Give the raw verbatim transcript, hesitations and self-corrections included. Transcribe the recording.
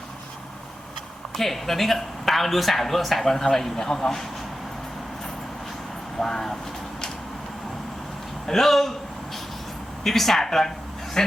โอเค ตอนนี้ก็ตามมาดูแสบดูว่าแสบกำลังทำอะไรอยู่ในห้องเขา ว้าว ฮัลโหล พี่พิแสบกำลังเซต